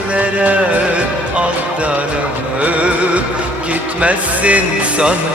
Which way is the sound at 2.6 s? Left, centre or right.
Right.